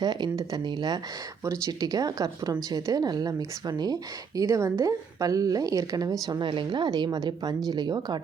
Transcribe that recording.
இந்த தண்ணியில் ஒரு சிட்டிகை கற்பூரம் சேர்த்து நல்லா மிக்ஸ் பண்ணி இதை வந்து பல்லில் ஏற்கனவே சொன்னேன் இல்லைங்களா, அதே மாதிரி பஞ்சிலையோ காட்டன்.